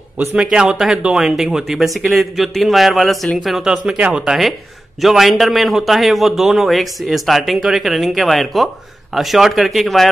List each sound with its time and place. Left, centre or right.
0.4 s a man's voice: centre
1.2 s a man's voice: centre
3.9 s speech: right
4.2 s a man's voice: centre